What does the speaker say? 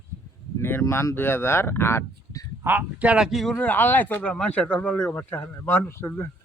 নির্মাণ 2008। কেডা কি করবে আল্লাহ তো, মানুষের দরবার লাগে আমার টাকা নাই, মানুষ তো।